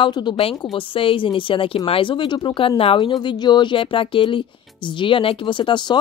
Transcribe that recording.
Tudo bem com vocês? Iniciando aqui mais um vídeo pro canal e no vídeo de hoje é para aquele dia, né, que você tá só